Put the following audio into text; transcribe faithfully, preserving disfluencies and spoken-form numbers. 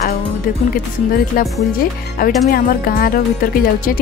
ଆଉ ଦେଖୁନ୍ କେତେ ସୁନ୍ଦର ହେଇଥିଲା ଫୁଲ୍ ଯେ। ଆଉ ଏଇଟା ମୁଇଁ ଆମର୍ ଗାଁର ଭିତରକେ ଯାଉଛେ।